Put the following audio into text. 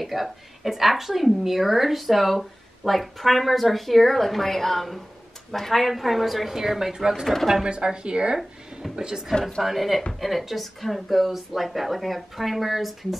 Makeup. It's actually mirrored, so like primers are here, like my high-end primers are here, my drugstore primers are here, which is kind of fun, and it just kind of goes like that. Like I have primers,